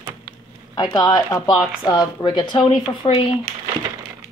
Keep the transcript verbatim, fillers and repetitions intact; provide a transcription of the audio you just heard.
I got a box of rigatoni for free.